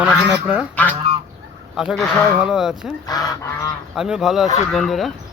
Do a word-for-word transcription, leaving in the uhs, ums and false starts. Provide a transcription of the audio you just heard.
কেমন আছেন আপনারা? আশা করি সবাই ভালো আছেন। আমিও ভালো আছি বন্ধুরা।